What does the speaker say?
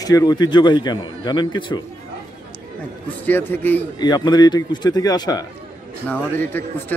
কুষ্টিয়ার ঐতিহ্যবাহী কেন জানেন কিছু? হ্যাঁ, কুষ্টিয়া থেকেই। এই আপনাদের এটা কি কুষ্টিয়া থেকে আসা? না, আমাদের এটা কুষ্টিয়া।